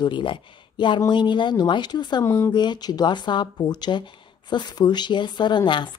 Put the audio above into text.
Iar mâinile nu mai știu să mângâie, ci doar să apuce, să sfâșie, să rănească.